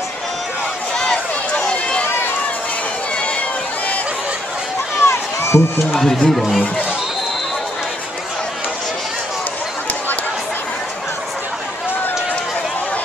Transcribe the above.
First down for the Bulldogs.